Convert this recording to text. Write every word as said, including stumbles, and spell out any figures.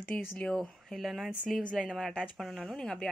குர்த்திஸ்லையோ இல்லைனா ஸ்லீவ்ஸில் இந்த மாதிரி அட்டாச் பண்ணனாலும் நீங்கள் அப்படியே.